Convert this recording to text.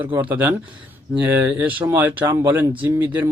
সতর্কবার্তা দেন। এ সময় ট্রাম্প বলেন, জিম্মিদের।